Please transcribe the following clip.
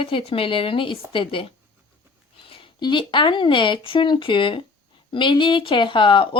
Etmelerini istedi. Li'enne çünkü melikeha.